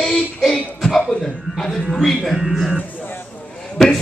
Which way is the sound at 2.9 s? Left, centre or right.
Left.